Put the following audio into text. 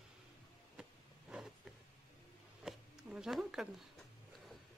دابا.